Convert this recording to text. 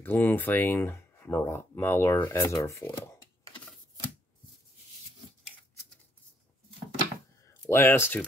Gloomfang Mauler as our foil. Last two